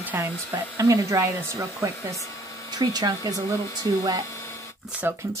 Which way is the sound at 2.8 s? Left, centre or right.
Right.